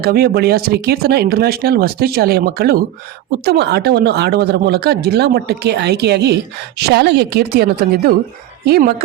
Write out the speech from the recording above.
ಗವಿಯ ಬಳಿಯ ಶ್ರೀ ಕೀರ್ತನ ಇಂಟರ್ನ್ಯಾಷನಲ್ ವಸತಿ ಶಾಲೆಯ ಮಕ್ಕಳು ಉತ್ತಮ ಆಟವನ್ನು ಆಡುವುದರ ಮೂಲಕ ಜಿಲ್ಲಾ ಮಟ್ಟಕ್ಕೆ ಆಯ್ಕೆಯಾಗಿ ಶಾಲೆಗೆ ಕೀರ್ತಿಯನ್ನು ತಂದಿದ್ದು, ಈ ಮಕ್ಕಳ.